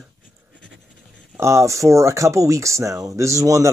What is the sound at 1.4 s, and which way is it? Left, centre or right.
Speech, right.